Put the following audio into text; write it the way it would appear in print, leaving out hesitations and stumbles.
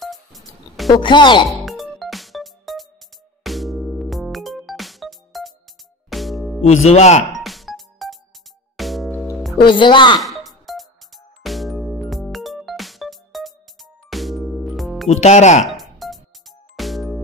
उखळ. उजवा. उजवा. उतारा.